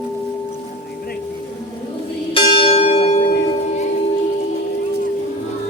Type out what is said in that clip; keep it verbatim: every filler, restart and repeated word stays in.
(no speech)